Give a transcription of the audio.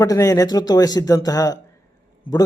ಪ್ರತಿಭಟನೆಯ ನೇತೃತ್ವ ವಹಿಸಿದ್ದಂತಹ.